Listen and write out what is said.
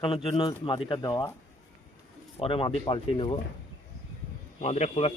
দেখানোর জন্য মাদিটা দেওয়া, পরে মাদি পাল্টে নেব। মাদিটা খুব একটা।